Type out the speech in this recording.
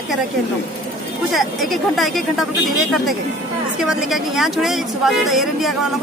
के रखे लोग कुछ एक एक घंटा, एक एक घंटा बोल के डिले करते गए। इसके बाद लेके आके यहाँ छोड़े। सुबह से तो एयर इंडिया वालों को।